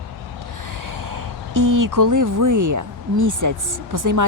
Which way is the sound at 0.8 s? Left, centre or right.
Right.